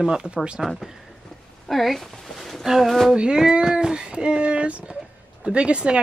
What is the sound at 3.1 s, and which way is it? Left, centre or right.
Speech, centre.